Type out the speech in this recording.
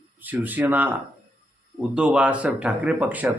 Shiv Sena Uddhav Balasaheb Thackeray पक्षात.